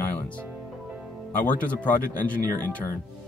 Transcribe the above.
Islands. I worked as a project engineer intern.